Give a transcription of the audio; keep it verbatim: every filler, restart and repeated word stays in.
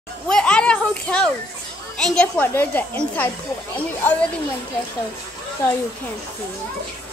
We're at a hotel, and guess what? There's an inside pool, and we already went there, so, so you can't see.